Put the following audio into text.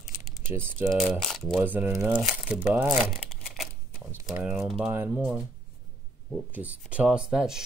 Just wasn't enough to buy. I was planning on buying more. Whoop, just toss that.